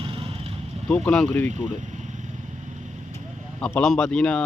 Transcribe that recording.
தூக்கணாங்குருவி கூடு. அப்போல்லாம் பார்த்தீங்கன்னா